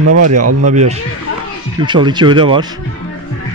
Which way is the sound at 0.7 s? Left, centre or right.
Centre.